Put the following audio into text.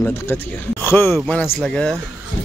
Diqqatiga. Xo'p, mana sizlarga.